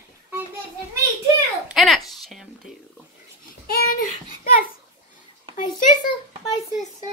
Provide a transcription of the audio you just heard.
And this is me too. And that's him too. And that's my sister, my sister.